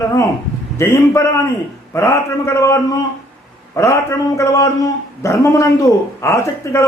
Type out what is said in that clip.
జయింపరాని పరాక్రమము కలవారును ధర్మమునందు ఆసక్తి గల.